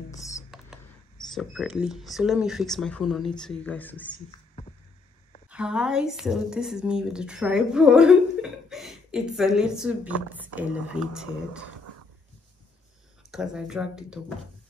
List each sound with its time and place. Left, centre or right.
0.1 s a sound: centre
1.3 s speech: centre
5.5 s speech: centre
13.3 s speech: centre